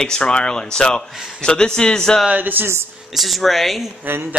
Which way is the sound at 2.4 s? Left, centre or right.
Right.